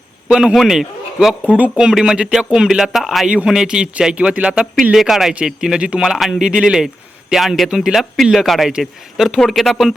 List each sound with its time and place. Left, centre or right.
0.3 s a man's voice: centre
1.5 s speech: right
1.8 s speech: centre
3.2 s a man's voice: centre
4.6 s speech: centre
6.0 s speech: centre
6.4 s a man's voice: centre
9.5 s speech: centre